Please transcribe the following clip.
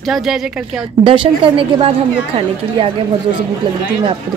जाओ जय जय करके आओ। दर्शन करने के बाद हम लोग खाने के लिए आ गए। बहुत ज़ोर से भूख लग रही थी, मैं आपको।